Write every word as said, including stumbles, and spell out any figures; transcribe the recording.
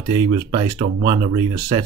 D was based on one arena set.